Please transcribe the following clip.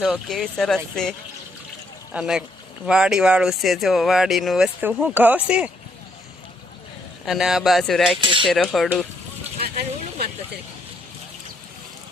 જો કેવી સરસ છે અને વાડી વાળું છે. જો વાડીનું વસ્તુ હું ઘઉં છે અને આ બાજુ રાખ્યું છે રહોડું.